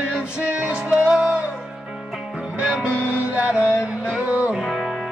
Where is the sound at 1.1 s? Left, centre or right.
Centre.